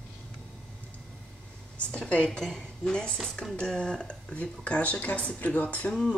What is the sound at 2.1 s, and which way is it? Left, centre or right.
Speech, centre.